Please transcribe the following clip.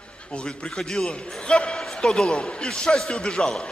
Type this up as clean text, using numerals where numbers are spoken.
Он говорит, приходила, хоп, $100, и счастье убежала.